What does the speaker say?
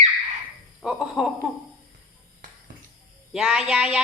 โอ้โห อย่า อย่า อย่า